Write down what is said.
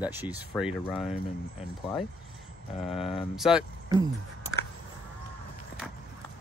That she's free to roam and play. So.